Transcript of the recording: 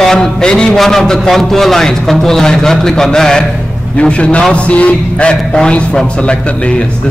On any one of the contour lines, click on that. You should now see add points from selected layers.